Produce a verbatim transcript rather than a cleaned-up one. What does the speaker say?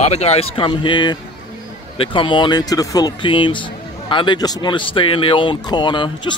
A lot of guys come here, they come on into the Philippines, and they just want to stay in their own corner, just